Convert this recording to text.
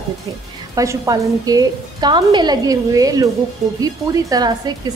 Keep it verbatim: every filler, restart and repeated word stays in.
थे। पशुपालन के काम में लगे हुए लोगों को भी पूरी तरह से।